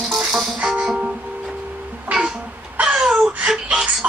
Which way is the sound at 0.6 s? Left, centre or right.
Right.